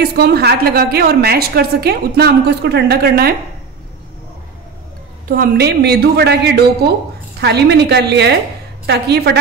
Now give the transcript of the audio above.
इसको हम हाथ लगा के और मैश कर सकें उतना हमको इसको ठंडा करना है। तो हमने मेदू वड़ा के डो को थाली में निकाल लिया है ताकि ये